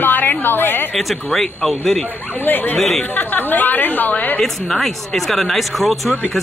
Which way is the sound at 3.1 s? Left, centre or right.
Left.